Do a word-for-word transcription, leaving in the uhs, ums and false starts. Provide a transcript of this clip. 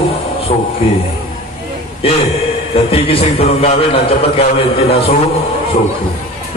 sugih. Nggih, dadi iki sing durung kawin nang cepet kawin tina su sugih.